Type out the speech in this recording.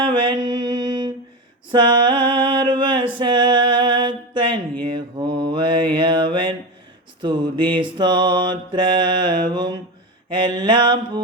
സർവശക്തൻ യഹോവയവൻ, സ്തുതി സ്തോത്രവും എല്ലാം.